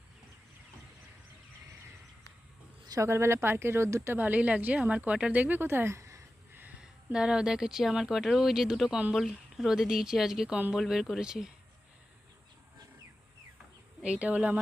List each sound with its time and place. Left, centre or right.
3.1 s speech: right
4.1 s speech: right
5.5 s a woman's voice: right
6.0 s a sound: right
6.5 s a sound: right
6.7 s speech: centre
14.0 s speech: right